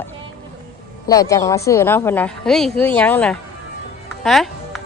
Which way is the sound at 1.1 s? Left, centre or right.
Centre.